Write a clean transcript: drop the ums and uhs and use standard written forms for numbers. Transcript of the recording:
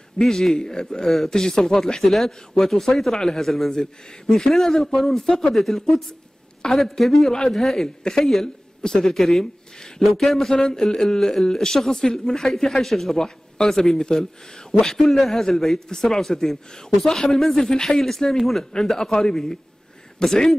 بتجي سلطات الاحتلال وتسيطر على هذا المنزل. من خلال هذا القانون فقدت القدس عدد كبير وعدد هائل. تخيل أستاذ الكريم لو كان مثلا الشخص في حي الشيخ جراح على سبيل المثال، واحتل هذا البيت في 67، وصاحب المنزل في الحي الإسلامي هنا عند أقاربه، بس عند.